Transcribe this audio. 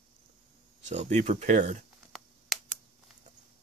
So be prepared.